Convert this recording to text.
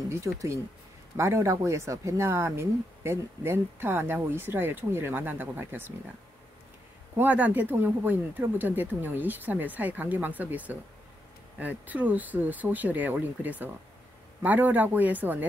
리조트인 마러라고에서 베냐민 네타냐후 이스라엘 총리를 만난다고 밝혔습니다. 공화당 대통령 후보인 트럼프 전 대통령은 23일 사회관계망 서비스 트루스 소셜에 올린 글에서 마러라고에서.